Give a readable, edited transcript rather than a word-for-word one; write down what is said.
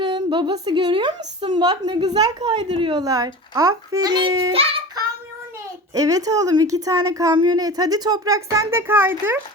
Babası görüyor musun? Bak ne güzel kaydırıyorlar. Aferin. Kamyonet. Evet oğlum, iki tane kamyonet. Hadi Toprak sen de kaydır.